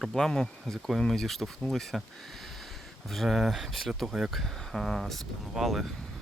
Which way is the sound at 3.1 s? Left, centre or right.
Centre.